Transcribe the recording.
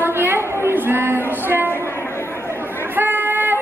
Nie bójże się. Hej!